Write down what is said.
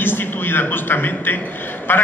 Instituida justamente para